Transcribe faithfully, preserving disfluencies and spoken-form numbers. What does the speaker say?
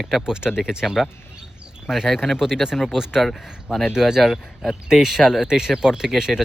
একটা পোস্টার দেখেছি আমরা। মানে শাকিব খানের প্রতিটা সিনেমার পোস্টার মানে দু হাজার তেইশ সাল, তেইশের পর থেকে সেটা।